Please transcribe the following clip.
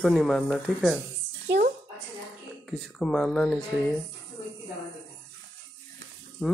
को नहीं मारना, ठीक है? क्यों? किसी को मारना नहीं चाहिए।